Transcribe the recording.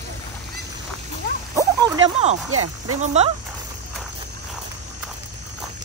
Oh, over there more. Yeah, remember?